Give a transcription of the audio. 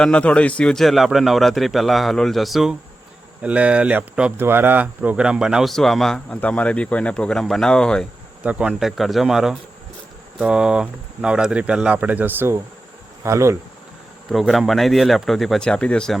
નો થોડો ઇસ્યુ છે, એટલે આપણે નવરાત્રિ પહેલાં હાલોલ જશું, એટલે લેપટોપ દ્વારા પ્રોગ્રામ બનાવશું આમાં. અને તમારે બી કોઈને પ્રોગ્રામ બનાવવો હોય તો કોન્ટેક કરજો મારો. તો નવરાત્રિ પહેલાં આપણે જશું હાલોલ, પ્રોગ્રામ બનાવી દઈએ લેપટોપથી, પછી આપી દઈશું.